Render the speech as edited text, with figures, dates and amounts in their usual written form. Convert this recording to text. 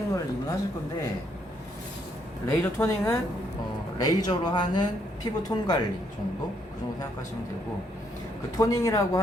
이분 하실 건데, 레이저 토닝은 레이저로 하는 피부 톤 관리 정도, 그 정도 생각하시면 되고, 그 토닝이라고.